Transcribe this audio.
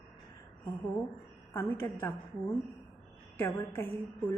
अहो, आम्ही त्यात दाखवून त्यावर काही बोलत.